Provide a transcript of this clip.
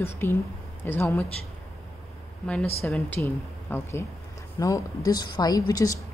15 is how much? Minus 17. Okay, now this 5 which is